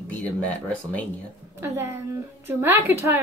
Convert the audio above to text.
Beat him at WrestleMania. And then Drew McIntyre.